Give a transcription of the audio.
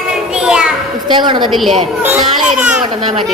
പുസ്തകം കൊണ്ടുവന്നിട്ടില്ലേ? നാളെ വരുമ്പോ കൊണ്ടുവന്നാൽ മതി.